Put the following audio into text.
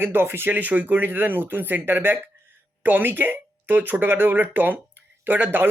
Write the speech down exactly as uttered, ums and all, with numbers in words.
কিন্তু অফিসিয়ালি সই করে নিয়েছে তাদের নতুন সেন্টার ব্যাক টমিকে, তো ছোটোখাটো বলে টম। তো এটা দারুণ।